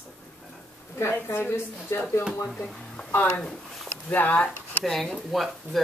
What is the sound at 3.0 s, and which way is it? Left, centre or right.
Speech, left.